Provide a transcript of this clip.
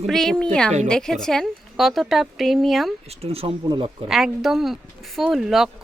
Premium, দেখেছেন কতটা premium, stone সম্পূর্ণ লক করা, একদম ফুল লক।